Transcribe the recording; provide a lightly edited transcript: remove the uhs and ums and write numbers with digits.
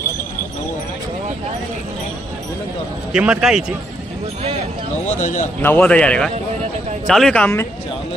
किंमत काय हिची? 90,000. 90,000 आहे का? चालू आहे काम में?